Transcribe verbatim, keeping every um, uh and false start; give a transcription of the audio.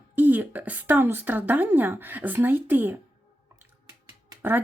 І стану страдання знайти.